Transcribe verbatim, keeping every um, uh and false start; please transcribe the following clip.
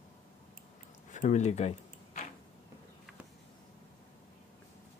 Family Guy.